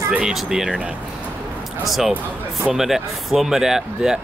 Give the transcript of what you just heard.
The age of the internet. So, Flomada.